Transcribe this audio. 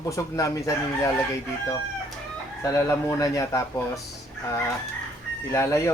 Busog na minsan nilalagay dito sa lalamunan niya, tapos ilalayo.